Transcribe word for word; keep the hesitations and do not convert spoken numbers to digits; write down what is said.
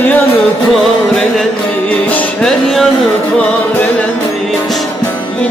Yanı parelenmiş, her yanı parelenmiş.